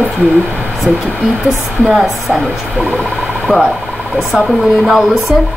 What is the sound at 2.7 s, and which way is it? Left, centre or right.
Speech, right.